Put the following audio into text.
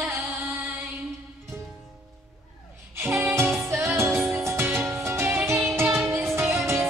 Hey, soul sister, ain't that Mr.